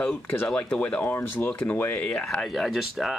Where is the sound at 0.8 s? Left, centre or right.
Centre.